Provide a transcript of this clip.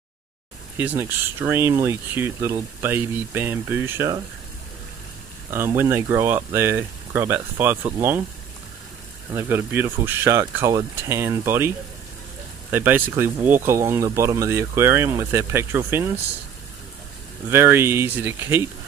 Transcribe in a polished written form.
Here's an extremely cute little baby bamboo shark. When they grow up, they grow about 5 foot long, and they've got a beautiful shark coloured tan body. They basically walk along the bottom of the aquarium with their pectoral fins. Very easy to keep.